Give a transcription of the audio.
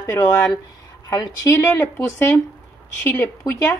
Pero al chile le puse chile puya.